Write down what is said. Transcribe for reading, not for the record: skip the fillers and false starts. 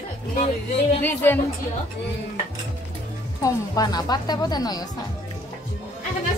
Dijen. Hom bana batte bode noyo sa.